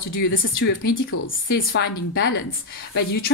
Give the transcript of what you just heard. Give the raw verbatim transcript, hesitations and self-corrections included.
To do. This is Two of Pentacles, says finding balance, but you try.